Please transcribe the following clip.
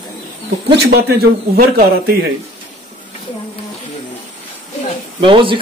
तो कुछ बातें जो उभर कर आती है, मैं वो।